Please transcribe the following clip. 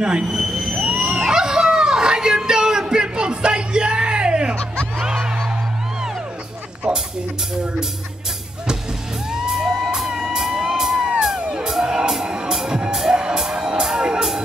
Night. Oh, how you doing, people? Say yeah! Fucking turd.